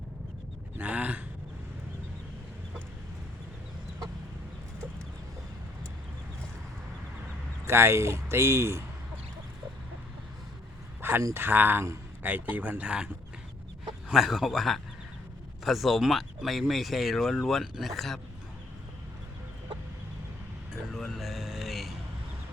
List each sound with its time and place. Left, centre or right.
0.8 s a sound: centre
7.6 s speech: right
11.0 s a sound: right
11.3 s speech: right
14.1 s speech: centre
20.9 s vehicle: centre